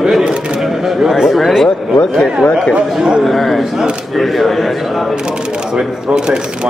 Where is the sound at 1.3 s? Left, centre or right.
Centre.